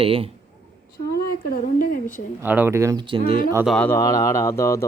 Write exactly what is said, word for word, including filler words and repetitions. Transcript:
చాలా ఇక్కడ రెండే కనిపించాయి. ఆడ ఒకటి కనిపించింది. అదో అదో ఆడ ఆడ అదో అదో.